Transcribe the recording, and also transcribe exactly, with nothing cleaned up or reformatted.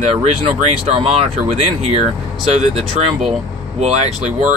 The original Greenstar monitor within here so that the Trimble will actually work.